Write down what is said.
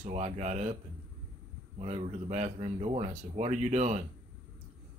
So I got up and went over to the bathroom door and I said, "What are you doing?"